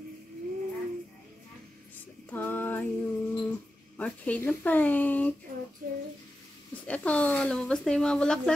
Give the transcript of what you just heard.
So, tayo. Arcade na pink. Tapos ito, lumabas na yung mga bulaklak.